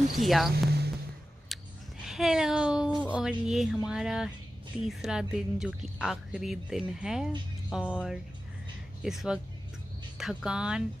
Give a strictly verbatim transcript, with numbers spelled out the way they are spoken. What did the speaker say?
किया। हेलो, और ये हमारा तीसरा दिन जो कि आखिरी दिन है और इस वक्त थकान।